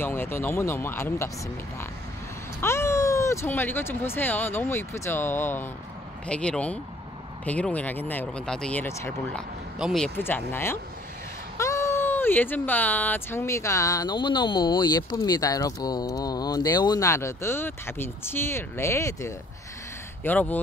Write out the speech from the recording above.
경우에도 너무너무 아름답습니다. 아유, 정말 이것 좀 보세요. 너무 이쁘죠. 백일홍이라겠나요, 여러분? 나도 얘를 잘 몰라. 너무 예쁘지 않나요? 아우, 얘 좀 봐. 장미가 너무너무 예쁩니다, 여러분. 레오나르드 다빈치 레드. 여러분.